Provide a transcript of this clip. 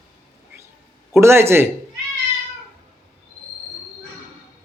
कुठं जायचंय?